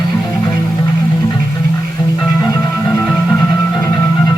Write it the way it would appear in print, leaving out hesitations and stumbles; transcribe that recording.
(no speech)